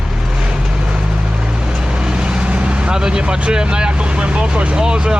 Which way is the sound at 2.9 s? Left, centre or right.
Centre.